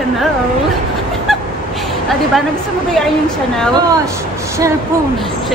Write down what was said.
Chanel. Ah, diba? Nagustuhan mo ba yung Chanel? Oh, cellphone.